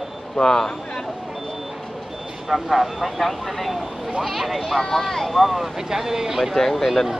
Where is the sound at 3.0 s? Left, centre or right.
Centre.